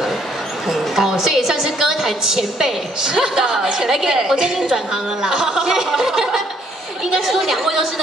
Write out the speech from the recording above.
很哦，所以也算是歌坛前辈。是的，前辈。我最近转行了啦。应该是说两位都是。